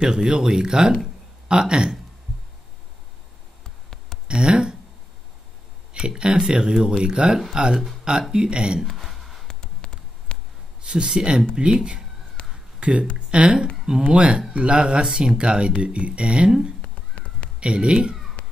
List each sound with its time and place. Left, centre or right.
0.0 s speech: centre
1.0 s a sound: centre
4.3 s speech: centre
5.9 s speech: centre
8.8 s a sound: centre
9.5 s a sound: centre
10.8 s speech: centre
12.4 s a sound: left
12.8 s speech: right
16.8 s crow: left
17.6 s speech: centre
18.4 s music: left